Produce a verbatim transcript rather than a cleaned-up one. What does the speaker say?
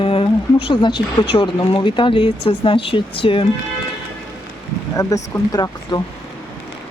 Ну, що значить по чорному? В Італії це значить е, без контракту.